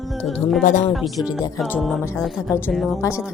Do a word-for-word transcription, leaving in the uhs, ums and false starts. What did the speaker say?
তো ধন্যবাদ আমার ভিডিওটি দেখার জন্য, আমার সাথে থাকার জন্য, আমার পাশে।